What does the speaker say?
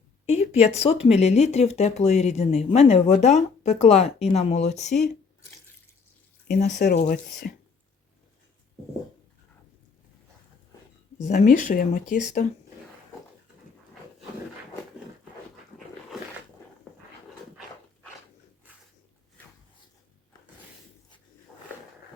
І 500 мл теплої рідини. У мене вода пекла і на молоці, і на сироватці. Замішуємо тісто.